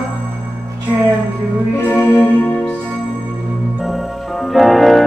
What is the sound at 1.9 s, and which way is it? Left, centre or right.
Music, left.